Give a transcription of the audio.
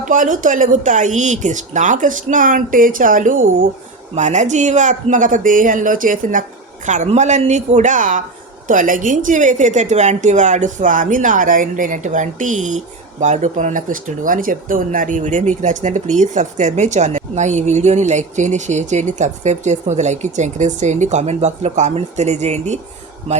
పాపాలు తొలగుతాయి. కృష్ణ కృష్ణ అంటే చాలు మన జీవాత్మగత దేహంలో చేసిన కర్మలన్నీ కూడా తొలగించి వేసేటటువంటి వాడు స్వామి నారాయణుడైనటువంటి బాలరూపంలో ఉన్న కృష్ణుడు అని చెప్తూ ఉన్నారు. ఈ వీడియో మీకు నచ్చిందంటే please subscribe my channel. నా ఈ వీడియోని లైక్ చేయండి, షేర్ చేయండి, సబ్స్క్రైబ్ చేసుకుని లైక్ ఇచ్చి ఎంకరేజ్ చేయండి. కామెంట్ బాక్స్లో కామెంట్స్ తెలియజేయండి.